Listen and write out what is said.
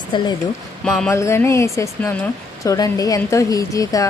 లేదు, మామూలుగానే వేసేస్తున్నాను. చూడండి, ఎంతో ఈజీగా.